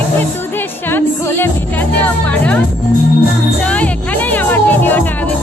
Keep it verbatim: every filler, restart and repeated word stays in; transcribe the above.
দুধের স্বাদ ঘোলে মেটাতেও পারো। তো এখানেই আমার ভিডিওটা আমি।